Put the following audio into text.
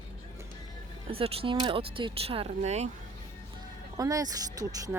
Zacznijmy od tej czarnej. Ona jest sztuczna.